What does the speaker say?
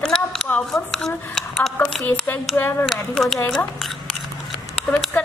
इतना पावरफुल आपका face pack जो है वो रेडी हो जाएगा। तो मिक्स।